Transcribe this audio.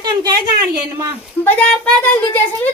कन के जान ये माँ? बाजार पैदल नहीं जा सकती।